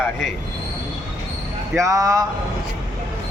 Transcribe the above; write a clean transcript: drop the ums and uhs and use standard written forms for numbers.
आहे त्या.